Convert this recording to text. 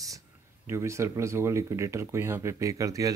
जो भी सरप्लस होगा लिक्विडेटर को यहाँ पे पे कर दिया।